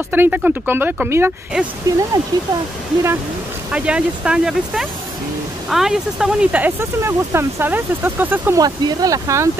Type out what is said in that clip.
2.30 con tu combo de comida. Tiene lanchitas, mira, allá ya están, ¿ya viste? Sí. Ay, esa está bonita. Estas sí me gustan, ¿sabes? Estas cosas como así relajantes.